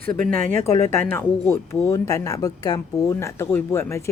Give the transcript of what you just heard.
Sebenarnya kalau tak nak urut pun, tak nak bekam pun, nak terus buat macam